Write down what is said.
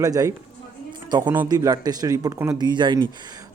যাই, তখনও অবধি ব্লাড টেস্টের রিপোর্ট কোনো দিয়ে যায়নি।